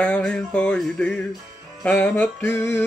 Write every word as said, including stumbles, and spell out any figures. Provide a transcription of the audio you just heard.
Drowning for you, dear. I'm up to